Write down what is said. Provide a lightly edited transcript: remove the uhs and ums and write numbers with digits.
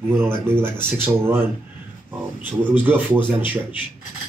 We went on maybe a 6-0 run. So it was good for us down the stretch.